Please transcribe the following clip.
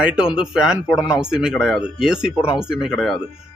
Night வந்து fan போடணும்னு அவசியமே கிடையாது, ஏசி போடணும்னு அவசியமே கிடையாது.